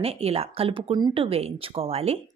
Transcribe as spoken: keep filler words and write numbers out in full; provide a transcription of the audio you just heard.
ఇలా కలుపుకుంటూ వేయించుకోవాలి.